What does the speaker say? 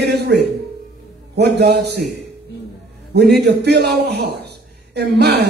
It is written what God said. We need to fill our hearts and minds.